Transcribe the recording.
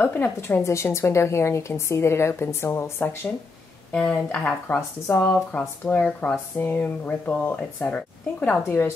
Open up the transitions window here and you can see that it opens in a little section. And I have cross dissolve, cross blur, cross zoom, ripple, etc. I think what I'll do is